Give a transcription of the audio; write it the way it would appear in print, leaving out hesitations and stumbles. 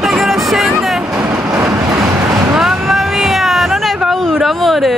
Che ora scende! Mamma mia, non hai paura, amore?